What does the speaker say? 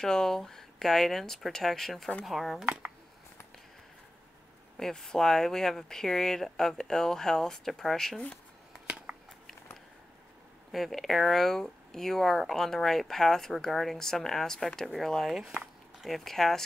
Guidance, protection from harm. We have fly. We have a period of ill health, depression. We have arrow. You are on the right path regarding some aspect of your life. We have